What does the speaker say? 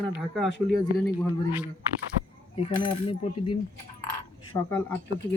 ঢাকা আশুলিয়া জিরানী গোহালবাড়ি বাজার। এখানে আপনি প্রতিদিন সকাল 8টা থেকে।